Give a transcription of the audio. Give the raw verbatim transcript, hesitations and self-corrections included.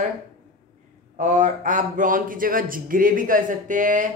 और आप ब्राउन की जगह ग्रे भी कर सकते हैं।